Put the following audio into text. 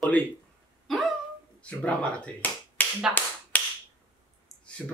Oley. Shimbiraha maaragtay. Dhac.